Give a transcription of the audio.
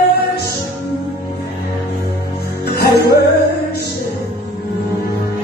I worship.